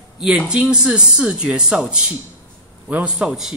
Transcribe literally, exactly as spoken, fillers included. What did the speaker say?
眼睛是视觉受器，我用受器。